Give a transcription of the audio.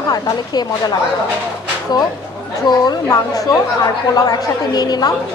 হয় তাহলে খেয়ে মজা লাগে। তো ঝোল, মাংস আর পোলাও একসাথে নিয়ে নিলাম।